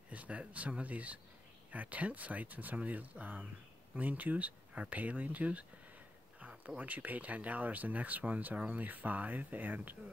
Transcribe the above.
Is that some of these tent sites and some of these lean-tos are pay lean-tos. But once you pay $10, the next ones are only $5, and